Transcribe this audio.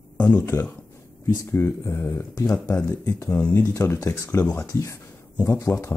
Un auteur, puisque PiratePad est un éditeur de texte collaboratif, on va pouvoir travailler.